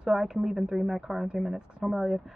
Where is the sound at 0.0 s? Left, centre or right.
Centre.